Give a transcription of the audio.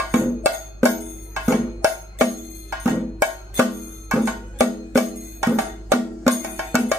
(no speech)